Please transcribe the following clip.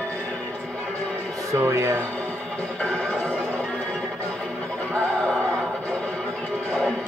So yeah.